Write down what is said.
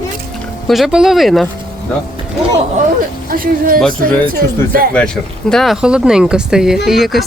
Уже половина. Да? А що ж Бачу, вже чувствується як вечір. Да, холодненько стає. І якось.